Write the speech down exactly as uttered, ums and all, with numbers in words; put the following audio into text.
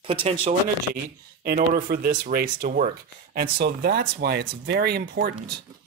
potential energy in order for this race to work. And so that's why it's very important.